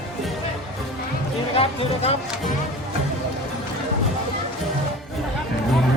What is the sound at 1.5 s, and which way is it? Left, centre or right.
Speech, centre.